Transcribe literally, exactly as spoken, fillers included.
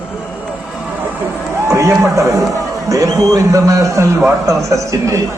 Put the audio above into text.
പ്രിയപ്പെട്ടവരെ, Beypore international water ഫെസ്റ്റിന്റെ.